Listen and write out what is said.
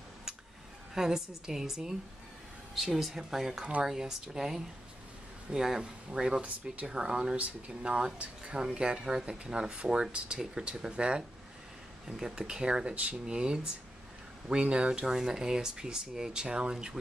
Hi, this is Daisy. She was hit by a car yesterday. We were able to speak to her owners who cannot come get her. They cannot afford to take her to the vet and get the care that she needs. We know during the ASPCA challenge